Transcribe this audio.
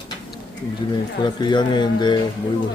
요즘에 고등학교 2학년인데 모의고사.